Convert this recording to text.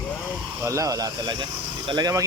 Wala, wala talaga. Hindi talaga.